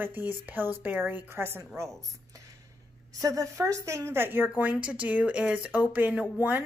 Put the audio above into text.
With these Pilsbury crescent rolls. So the first thing that you're going to do is open one